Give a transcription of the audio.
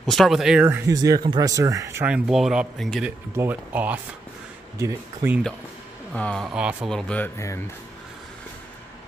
We'll start with air, use the air compressor, try and blow it up and blow it off, get it cleaned off a little bit, and